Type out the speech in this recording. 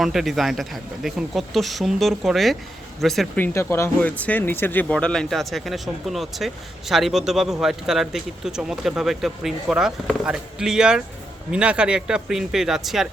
ফ্রন্টের ডিজাইনটা থাকবে। দেখুন কত সুন্দর করে ড্রেসের প্রিন্টটা করা হয়েছে। নিচের যে বর্ডার লাইনটা আছে এখানে সম্পূর্ণ হচ্ছে সারিবদ্ধভাবে হোয়াইট কালার দিয়ে কিন্তু চমৎকারভাবে একটা প্রিন্ট করা, আর ক্লিয়ার মিনাকারি একটা প্রিন্ট পেয়ে যাচ্ছি। আর